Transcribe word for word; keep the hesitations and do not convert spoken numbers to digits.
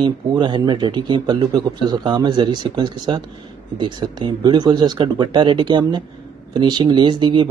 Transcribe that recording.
पूरा handmade ready किए, पल्लू पे खूबसूरत काम है जरी सीक्वेंस के साथ, देख सकते हैं। ब्यूटीफुल सा इसका दुपट्टा रेडी किया हमने, फिनिशिंग लेस दी हुई है।